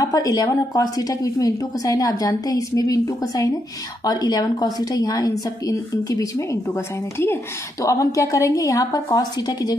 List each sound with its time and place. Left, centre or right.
0.0 s a woman's voice: left
6.7 s a woman's voice: left
7.8 s a woman's voice: left